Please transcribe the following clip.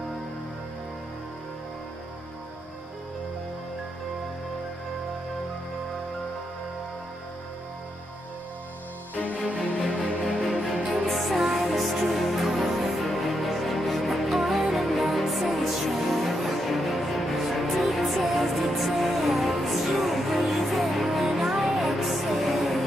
Inside a streetcar, on a mountain trail. Details, details, you breathe in when I exhale.